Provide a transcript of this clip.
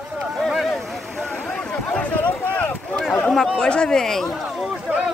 Alguma coisa vem.